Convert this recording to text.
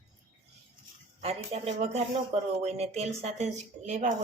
આ રીતે આપણે વઘાર ન કરવો હોય ને તેલ સાથે જ લેવા હોય.